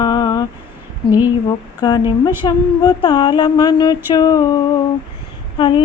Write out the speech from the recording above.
నీ ఒక్క నిమిషంబు తాళమనుచు.